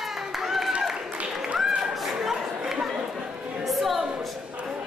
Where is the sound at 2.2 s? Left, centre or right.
Centre.